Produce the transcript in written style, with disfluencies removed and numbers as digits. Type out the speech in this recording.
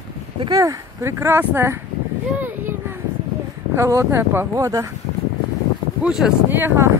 Такая прекрасная холодная погода. Куча снега.